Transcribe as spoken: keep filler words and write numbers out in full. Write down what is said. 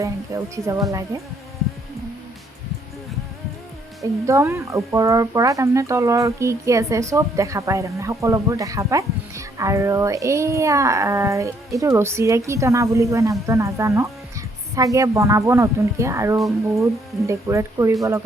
এনেকৈ উঠি যাব লাগে। একদম ওপৰৰ পৰা তাৰমানে তলৰ কি কি আছে চব দেখা পায়, তাৰমানে সকলোবোৰ দেখা পায়। আৰু এইয়া এইটো ৰছীৰে কি টনা বুলি কয় নামটো নাজানো, চাগে বনাব নতুনকৈ আৰু বহুত ডেক'ৰেট কৰিব লগা।